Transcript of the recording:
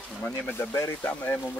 אם אני מדבר איתם, הם אומרים.